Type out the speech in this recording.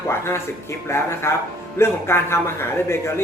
กว่า 50 คลิปแล้วนะครับ เรื่องของการทำอาหารและเบเกอรี่